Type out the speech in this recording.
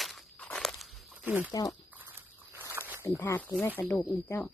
นี่เจ้า เป๋นถาดตี้ไว้กระดูกนี่เจ้า